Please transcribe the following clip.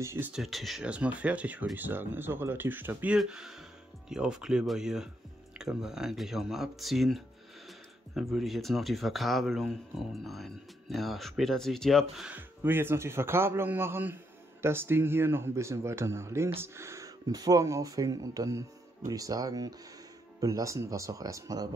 Ist der Tisch erstmal fertig, würde ich sagen. Ist auch relativ stabil. Die Aufkleber hier können wir eigentlich auch mal abziehen. Dann würde ich jetzt noch die Verkabelung, oh nein, ja, später ziehe ich die ab. Würde ich jetzt noch die Verkabelung machen. Das Ding hier noch ein bisschen weiter nach links, den Vorhang aufhängen und dann würde ich sagen, belassen wir es auch erstmal dabei.